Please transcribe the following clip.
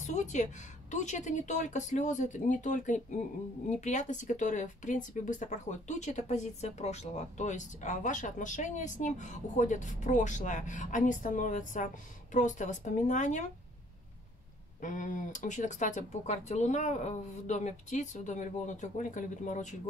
Сути, тучи — это не только слезы, это не только неприятности, которые, в принципе, быстро проходят. Тучи — это позиция прошлого, то есть ваши отношения с ним уходят в прошлое, они становятся просто воспоминанием. Мужчина, кстати, по карте Луна в доме птиц, в доме любовного треугольника любит морочить